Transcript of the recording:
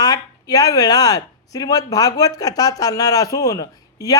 8 या वेळात श्रीमद भागवत कथा चालणार असून या.